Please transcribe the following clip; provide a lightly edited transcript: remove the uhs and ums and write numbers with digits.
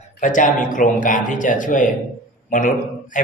พระเจ้ามีโครงการที่จะช่วยมนุษย์ให้